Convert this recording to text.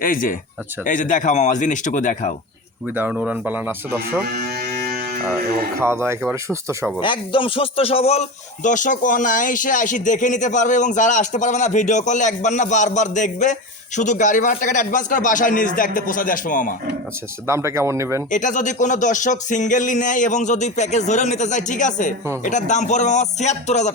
এই যে। আচ্ছা। এই যে দেখাও মামা, জিনিসটুকু দেখাও। খুবই দারুণ উড়ান পালান আছে দর্শক, এবং খাওয়া দাওয়া একেবারে সুস্থ সবল। একদম সুস্থ সবল। দর্শক অনায়াসে আসি দেখে নিতে পারবে এবং যারা আসতে পারবে না ভিডিও কলে একবার না বারবার দেখবে। শুধু গাড়ি ভাড়ার টাকাটা অ্যাডভান্স করে বাসায় নিজ দেখতে পৌঁছা দিয়ে আসবো মামা। আচ্ছা আচ্ছা, দামটা কেমন নেবেন? এটা যদি কোনো দর্শক সিঙ্গেললি নেয় এবং যদি প্যাকেজ ধরেও নিতে চায়, ঠিক আছে, এটার দাম পড়বে মামা 76,000।